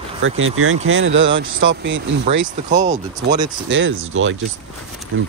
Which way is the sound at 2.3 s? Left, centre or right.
Right.